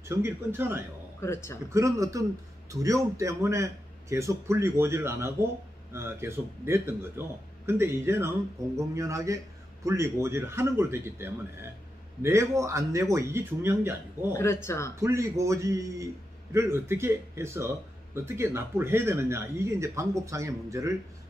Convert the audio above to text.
전기를 끊잖아요. 그렇죠. 그런 어떤 두려움 때문에 계속 분리고지를 안 하고 계속 냈던 거죠. 근데 이제는 공공연하게 분리고지를 하는 걸로 됐기 때문에 내고 안 내고 이게 중요한 게 아니고 그렇죠. 분리고지를 어떻게 해서 어떻게 납부를 해야 되느냐, 이게 이제 방법상의 문제를